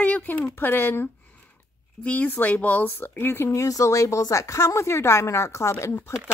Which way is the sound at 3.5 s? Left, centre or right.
Left.